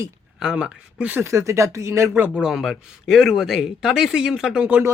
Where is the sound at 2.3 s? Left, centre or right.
Centre.